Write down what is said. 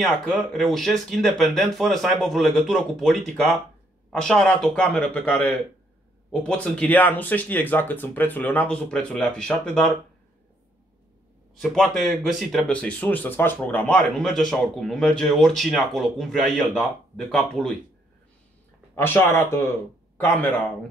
Că reușesc independent, fără să aibă vreo legătură cu politica. Așa arată o cameră pe care o poți închiria, nu se știe exact cât sunt prețurile, eu n-am văzut prețurile afișate, dar se poate găsi, trebuie să-i suni, să-ți faci programare, nu merge așa oricum, nu merge oricine acolo, cum vrea el, da? De capul lui. Așa arată camera.